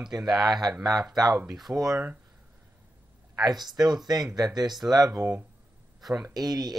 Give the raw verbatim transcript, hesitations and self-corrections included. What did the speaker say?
Something that I had mapped out before. I still think that this level from eighty.